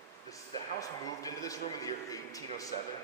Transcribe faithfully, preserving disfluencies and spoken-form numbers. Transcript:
This, the house moved into this room in the year eighteen oh seven.